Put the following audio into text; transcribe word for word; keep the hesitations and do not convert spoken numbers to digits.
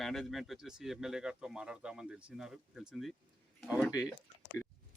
Management వచ్చేసి MLA గారితో మాట్లాడతామని తెలిసినారు తెలిసింది కాబట్టి.